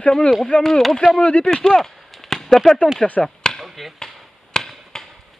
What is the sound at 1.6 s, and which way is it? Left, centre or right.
Speech, centre.